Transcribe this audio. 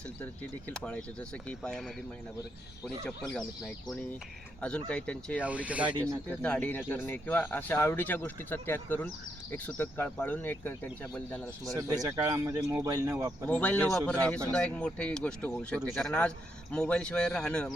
असेल तर ते देखील पाळायचे. जसं की पायामध्ये महिनाभर कोणी चप्पल घालत नाही, कोणी अजून काही त्यांचे आवडीच्या गोष्टी दाढी न असेल तर दाढी न करणे किंवा अशा आवडीच्या गोष्टीचा त्याग करून एक सुतक काळ पाळून एक त्यांच्या बलिदानाला स्मरण करूया. सध्याच्या काळामध्ये मोबाईल न वापरणे मोबाईल न हे सुद्धा वापरणे हे सुद्धा एक मोठी गोष्ट होऊ शकते, कारण आज मोबाईलशिवाय राहणं.